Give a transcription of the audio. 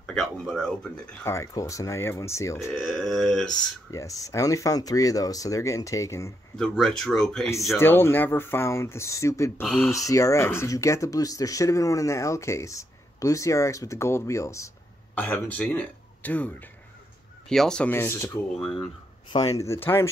I got one, but I opened it. All right, cool. So now you have one sealed. Yes. Yes. I only found 3 of those, so they're getting taken. The retro paint job. I still never found the stupid blue CRX. Did you get the blue? There should have been one in the L case. Blue CRX with the gold wheels. I haven't seen it. Dude. He also managed to cool, man. Find the time.